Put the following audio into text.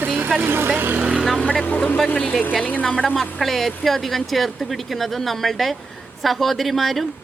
സ്ത്രീകളിലൂടെ നമ്മുടെ കുടുംബങ്ങളിലേക്ക് അല്ലെങ്കിൽ നമ്മുടെ മക്കളെ ഏറ്റവും അധികം ചേർത്ത് പിടിക്കുന്നത് നമ്മളുടെ സഹോദരിമാരും.